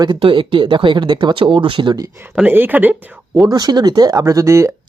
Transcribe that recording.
কিন্তু একটি দেখো এখানে দেখতে পাচ্ছি অনুশীলনী। তাহলে এইখানে অনুশীলনীতে আমরা যদি